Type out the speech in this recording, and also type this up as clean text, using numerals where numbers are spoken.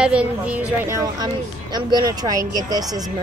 Views right now. I'm gonna try and get this as